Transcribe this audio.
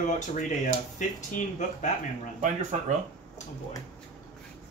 About to read a 15-book Batman run. Find your front row. Oh boy.